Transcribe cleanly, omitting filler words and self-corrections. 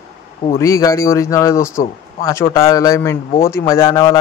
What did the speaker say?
पूरी गाड़ी ओरिजिनल है दोस्तों, पांचों टायर अलाइनमेंट, बहुत ही मजा आने वाला।